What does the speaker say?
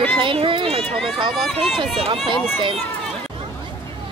Playing her, and I told my travel ball coach, I said, I'm playing this game.